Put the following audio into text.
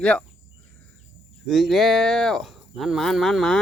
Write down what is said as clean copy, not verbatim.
แล้ว ถืกแล้ว หมาน หมาน หมาน หมา